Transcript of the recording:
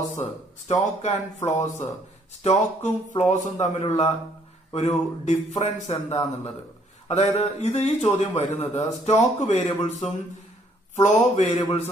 Stock and flows, സ്റ്റോക്കും ഫ്ലോസും തമ്മിലുള്ള ഒരു difference എന്താന്നുള്ളത്. അതായത് ഈ ചോദ്യം വരുന്നത് സ്റ്റോക്ക് വേരിയബിൾസും ഫ്ലോ വേരിയബിൾസും.